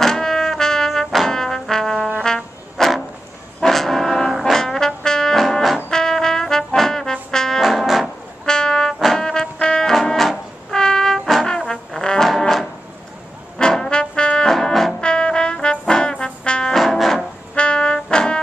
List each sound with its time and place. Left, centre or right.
0.0 s trombone: centre
3.6 s brass instrument: centre
5.9 s trombone: centre
7.6 s music: centre
8.5 s music: centre
10.8 s trumpet: centre
11.1 s trombone: centre
11.4 s trombone: centre
14.5 s brass instrument: centre
15.0 s trombone: centre
16.7 s music: centre
17.6 s music: centre
18.1 s brass instrument: centre